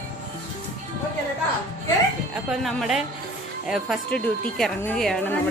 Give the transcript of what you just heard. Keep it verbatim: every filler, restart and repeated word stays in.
അപ്പോൾ നമ്മുടെ ഫസ്റ്റ് ഡ്യൂട്ടിക്ക് ഇറങ്ങുകയാണ്. നമ്മുടെ.